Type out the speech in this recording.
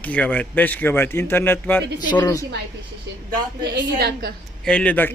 GB, 5 GB internet var. Bir de Sorun IP şişi. 50 dakika. 50 dakika.